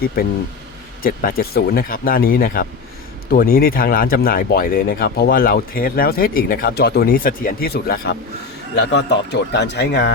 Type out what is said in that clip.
ที่เป็น 7870 นะครับ หน้านี้นะครับ ตัวนี้นี่ทางร้านจำหน่ายบ่อยเลยนะครับ เพราะว่าเรา test แล้ว test อีกนะครับ จอตัวนี้เสถียรที่สุดแล้วครับ แล้วก็ตอบโจทย์การใช้งาน